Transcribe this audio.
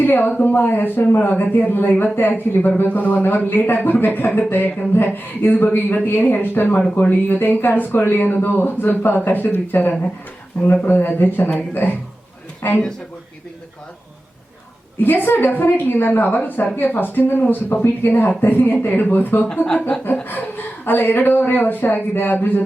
ಅವಾಗ ತುಂಬಾ hair style ಮಾಡೋ ಅಗತ್ಯ ಇರಲಿಲ್ಲ. ಇವತ್ತೇ ಆಕ್ಚುಲಿ ಬರ್ಬೇಕು ಅಂದ್ರೆ 1 ಅವರ್ ಲೇಟ್ ಆಗಿ ಬರ್ಬೇಕಾಗುತ್ತೆ. ಯಾಕಂದ್ರೆ ಇದ್ರ ಬಗ್ಗೆ ಇವತ್ತು ಏನ್ ಹೇರ್ ಸ್ಟೈಲ್ ಮಾಡ್ಕೊಳ್ಳಿ, ಇವತ್ತು ಹೆಂಗ್ ಕಾಣಿಸ್ಕೊಳ್ಳಿ ಅನ್ನೋದು ಸ್ವಲ್ಪ ಕಷ್ಟದ ವಿಚಾರನೇ. ನಂಗೆ ನೋಡ್ಕೊಳ್ಳೋದು ಅದೇ ಚೆನ್ನಾಗಿದೆ. And About keeping the cost? Yes sir, definitely. ನಾನು ಅವಾಗ ಸರ್ಗೆ ಫಸ್ಟಿಂದನೂ ಸ್ವಲ್ಪ ಪೀಠಿಗೆನೆ ಹಾಕ್ತಾ ಇದೀನಿ ಅಂತ ಹೇಳ್ಬೋದು. ಅಲ್ಲ, 2.5 ವರ್ಷ ಆಗಿದೆ ಅದ್ರ ಜೊತೆ.